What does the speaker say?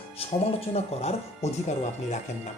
সমালোচনা করার অধিকারও আপনি রাখেন না।